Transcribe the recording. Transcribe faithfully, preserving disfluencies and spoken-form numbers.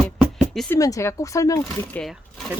있으면 제가 꼭 설명드릴게요.